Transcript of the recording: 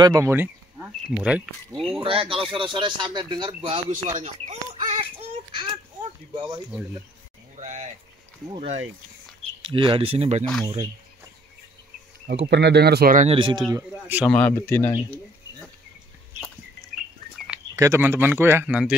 Murai Bang Boni? Murai? Murai kalau sore-sore sampai dengar bagus suaranya. Di bawah itu. Oh, iya. Murai. Murai. Iya, di sini banyak murai. Aku pernah dengar suaranya di situ juga sama betinanya. Oke teman-temanku ya, nanti.